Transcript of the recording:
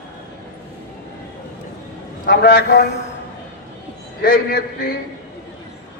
আমরা এখন যেই নেত্রী।